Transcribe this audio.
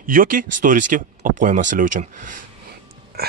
Yoki storiesga olib qo'yaman sizlar uchun.